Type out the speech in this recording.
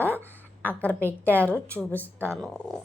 అక్కడ పెట్టారు, చూపిస్తాను.